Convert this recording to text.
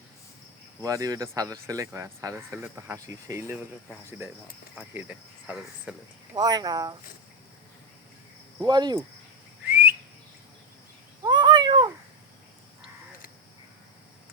Who are you, এটা স্যারের ছেলে কয়। স্যারের ছেলে তো হাসি সেই লেভেলের একটা হাসি দেয়, পাখি দেয় স্যারের ছেলে। Who are you?